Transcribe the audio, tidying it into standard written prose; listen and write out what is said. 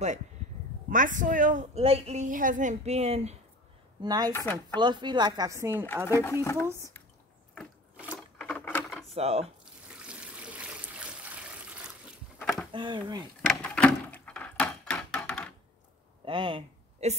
But my soil lately hasn't been nice and fluffy like I've seen other people's. So, all right. Dang. It's